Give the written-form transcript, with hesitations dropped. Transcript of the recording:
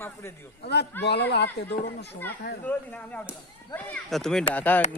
বল হলো হাতে দৌড়ানোর সময় থাকে না। তা তুমি ঢাকা।